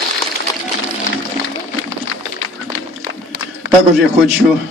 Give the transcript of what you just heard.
Також я хочу